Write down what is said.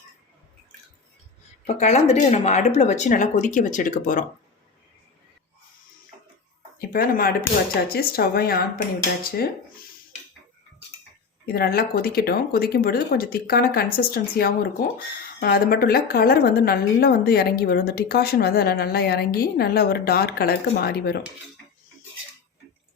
இப்போ கலந்துட்டு நம்ம அடுப்பில் வச்சு நல்லா கொதிக்க வச்சு எடுக்க போகிறோம். இப்போ நம்ம அடுப்பில் வச்சாச்சு, ஸ்டவ்வையும் ஆன் பண்ணி விட்டாச்சு. இது நல்லா கொதிக்கட்டும். கொதிக்கும் பொழுது கொஞ்சம் திக்கான கன்சிஸ்டன்சியாகவும் இருக்கும். அது மட்டும் இல்லை, கலர் வந்து நல்லா வந்து இறங்கி வரும். இந்த டிகாஷன் வந்து அதில் நல்லா இறங்கி நல்லா ஒரு டார்க் கலருக்கு மாறி வரும்.